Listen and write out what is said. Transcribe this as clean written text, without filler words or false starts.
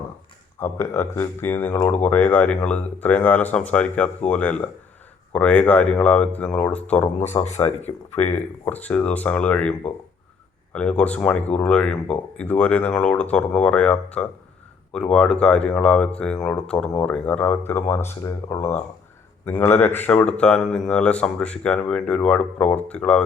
ആ വ്യക്തി നിങ്ങളോട് കുറേ കാര്യങ്ങൾ ഇത്രയും കാലം സംസാരിക്കാത്തതുപോലെയല്ല, കുറേ കാര്യങ്ങൾ ആ വ്യക്തി നിങ്ങളോട് തുറന്ന് സംസാരിക്കും. ഇപ്പോൾ ഈ കുറച്ച് ദിവസങ്ങൾ കഴിയുമ്പോൾ അല്ലെങ്കിൽ കുറച്ച് മണിക്കൂറുകൾ കഴിയുമ്പോൾ ഇതുവരെ നിങ്ങളോട് തുറന്ന് പറയാത്ത ഒരുപാട് കാര്യങ്ങൾ ആ വ്യക്തി നിങ്ങളോട് തുറന്ന് പറയും. കാരണം ആ വ്യക്തിയുടെ മനസ്സിൽ ഉള്ളതാണ്. നിങ്ങളെ രക്ഷപ്പെടുത്താനും നിങ്ങളെ സംരക്ഷിക്കാനും വേണ്ടി ഒരുപാട് പ്രവർത്തികൾ ആ